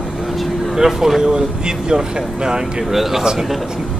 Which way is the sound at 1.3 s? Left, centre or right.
Right.